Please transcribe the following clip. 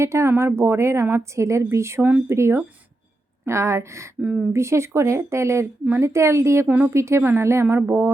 এটা আমার বরের, আমার ছেলের ভীষণ প্রিয়। আর বিশেষ করে তেলের, মানে তেল দিয়ে কোনো পিঠে বানালে আমার বর।